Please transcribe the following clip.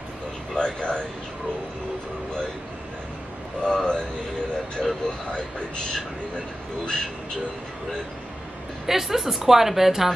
Those black eyes roll over wide, and then, oh, then you hear that terrible high-pitched screaming. The ocean turns red. Bitch, this is quite a bedtime.